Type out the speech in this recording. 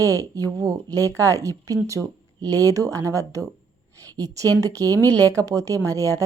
ఇవ్వు లేక ఇప్పించు, లేదు అనవద్దు. ఇచ్చేందుకేమీ లేకపోతే మర్యాద.